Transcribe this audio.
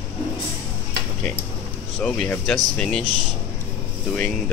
Okay, so we have just finished doing